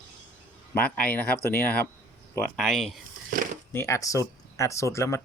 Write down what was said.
Mark I นะครับตัวนี้นะครับ ตัว I นี่อัดสุดอัดสุดแล้วมา